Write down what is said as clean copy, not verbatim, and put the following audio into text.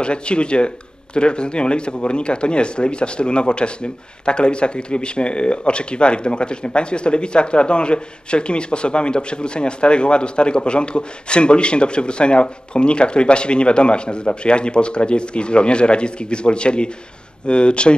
Że ci ludzie, którzy reprezentują lewicę w Obornikach, to nie jest lewica w stylu nowoczesnym, taka lewica, której byśmy oczekiwali w demokratycznym państwie. Jest to lewica, która dąży wszelkimi sposobami do przywrócenia starego ładu, starego porządku, symbolicznie do przywrócenia pomnika, który właściwie nie wiadomo jak się nazywa, przyjaźni polsko-radzieckiej, żołnierzy radzieckich, wyzwolicieli. Część.